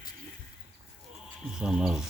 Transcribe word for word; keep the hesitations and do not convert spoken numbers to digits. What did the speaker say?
Zamiast.